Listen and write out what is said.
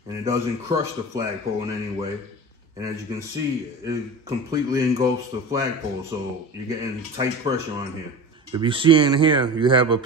And it doesn't crush the flagpole in any way. And as you can see, it completely engulfs the flagpole, so you're getting tight pressure on here. If you see in here, you have a